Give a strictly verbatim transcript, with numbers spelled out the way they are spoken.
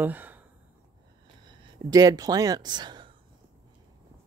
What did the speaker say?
Dead plants.